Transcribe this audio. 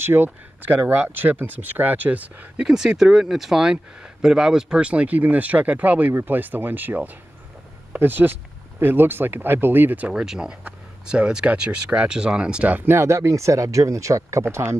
Shield. It's got a rock chip and some scratches. You can see through it and it's fine. But if I was personally keeping this truck, I'd probably replace the windshield. It's just, it looks like, I believe it's original. So it's got your scratches on it and stuff. Now, that being said, I've driven the truck a couple times.